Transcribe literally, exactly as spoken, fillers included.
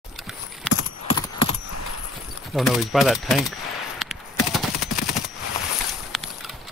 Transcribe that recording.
Oh no, he's by that tank.